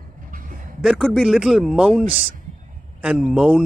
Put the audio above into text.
There could be little mounds and mounds.